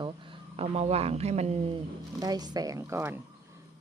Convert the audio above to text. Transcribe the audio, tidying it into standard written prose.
เอามาวางให้มันได้แสงก่อน